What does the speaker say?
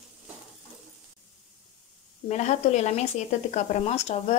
மிளகாத்தூள் எல்லாமே சேர்த்ததுக்கு அப்புறமா ஸ்டவ்வை